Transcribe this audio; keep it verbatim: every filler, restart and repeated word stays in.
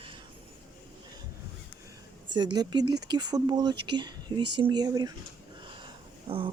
Це для підлітків футболочки вісім євро.